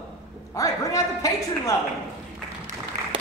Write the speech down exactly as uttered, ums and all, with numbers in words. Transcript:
All right, bring out the patron level.